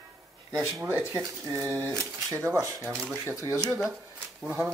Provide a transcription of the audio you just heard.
Ya şimdi burada etiket şeyde var. Yani burada fiyatı yazıyor da bunu hanım.